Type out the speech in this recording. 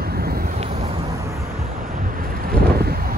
(no speech)